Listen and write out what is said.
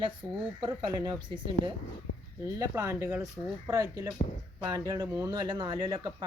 നല്ല super Phalaenopsis ഉണ്ട്. നല്ല പ്ലാന്റുകൾ, സൂപ്പറായിട്ടുള്ള പ്ലാന്റുകളുണ്ട്. 3 കൊല്ലം 4 കൊല്ലമൊക്കെ.